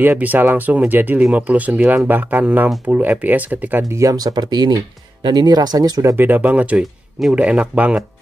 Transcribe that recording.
Dia bisa langsung menjadi 59 bahkan 60 fps ketika diam seperti ini. Dan ini rasanya sudah beda banget cuy. Ini udah enak banget.